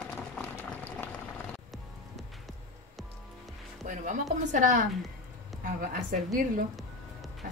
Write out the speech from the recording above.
Bueno, vamos a comenzar a servirlo.